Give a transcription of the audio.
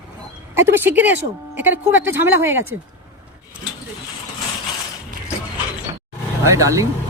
এই তুমি শিগগিরই এসো, এখানে খুব একটা ঝামেলা হয়ে গেছে। আরে ডার্লিং।